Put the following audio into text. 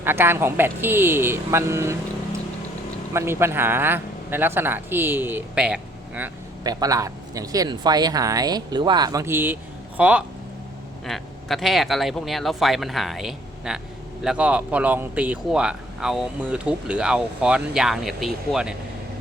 อาการของแบตที่มันมีปัญหาในลักษณะที่แปลกนะแปลกประหลาด อย่างเช่นไฟหายหรือว่าบางทีเคาะ นะกระแทกอะไรพวกนี้แล้วไฟมันหายนะแล้วก็พอลองตีขั้วเอามือทุบหรือเอาค้อนยางเนี่ยตีขั้วเนี่ย